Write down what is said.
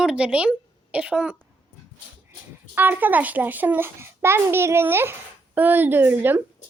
Durdurayım. Son arkadaşlar, şimdi ben birini öldürdüm.